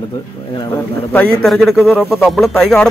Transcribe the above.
തൈ തിരഞ്ഞെടുക്കുന്നത് പറയുമ്പോൾ നമ്മൾ തൈ കാണുമ്പോൾ.